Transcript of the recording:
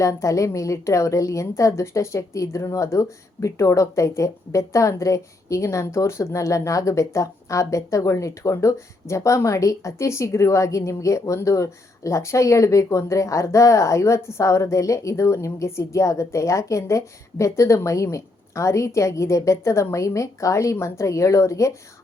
ತಲೆ ಮೇಲಿಟ್ಟರೆ ಅವರಲ್ಲಿ ಎಂಥ ದುಷ್ಟಶಕ್ತಿ ಇದ್ರೂ ಅದು ಬಿಟ್ಟು ಓಡೋಗ್ತೈತೆ. ಬೆತ್ತ ಅಂದರೆ ಈಗ ನಾನು ತೋರಿಸಿದ್ನಲ್ಲ ನಾಗಬೆತ್ತ, ಆ ಬೆತ್ತಗಳನ್ನ ಇಟ್ಕೊಂಡು ಜಪ ಮಾಡಿ ಅತಿ ಶೀಘ್ರವಾಗಿ ನಿಮಗೆ 1 ಲಕ್ಷ ಹೇಳಬೇಕು ಅಂದರೆ ಅರ್ಧ 50,000ದಲ್ಲೇ ಇದು ನಿಮಗೆ ಸಿದ್ಧಿ ಆಗುತ್ತೆ. ಯಾಕೆಂದರೆ ಬೆತ್ತದ ಮಹಿಮೆ ಆ ರೀತಿಯಾಗಿದೆ. ಬೆತ್ತದ ಮಹಿಮೆ ಕಾಳಿ ಮಂತ್ರ ಹೇಳೋರಿಗೆ.